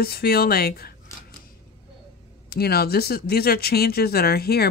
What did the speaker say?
Just feel like, you know, these are changes that are here.